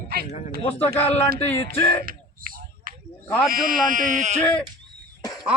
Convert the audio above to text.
పుస్తకాలు లాంటివి ఇచ్చి, కార్డులు లాంటివి ఇచ్చి.